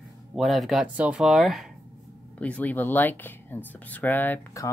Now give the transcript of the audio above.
What I've got so far. Please leave a like and subscribe, comment.